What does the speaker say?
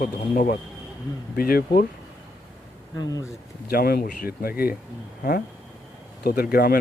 ধন্যবাদ। বিজয়পুর জামে মসজিদ নাকি? হ্যাঁ, তোদের গ্রামের।